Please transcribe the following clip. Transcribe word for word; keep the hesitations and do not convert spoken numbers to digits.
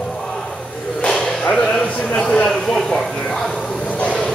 I haven't, I haven't seen nothing at the ballpark, man.